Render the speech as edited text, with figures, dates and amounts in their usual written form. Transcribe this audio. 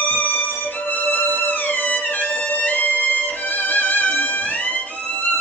(no speech)